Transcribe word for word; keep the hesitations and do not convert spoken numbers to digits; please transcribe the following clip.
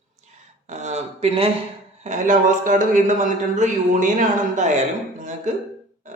പിന്നെ lovers card വീണ്ടും വന്നിട്ടുണ്ട്. യൂണിയൻ ആണ് എന്തായാലും നിങ്ങൾക്ക്.